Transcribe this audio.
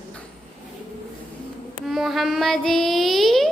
Muhammad.